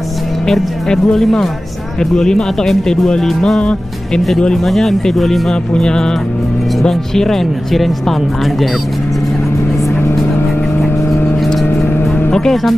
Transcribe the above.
R25 atau MT25. MT25 nya MT25 punya Bang Siren Stan anjay. Oke, sampai.